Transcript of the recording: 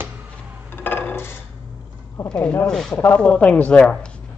Okay, notice a couple of things there.